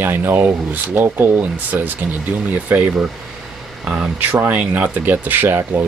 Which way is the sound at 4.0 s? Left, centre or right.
Right.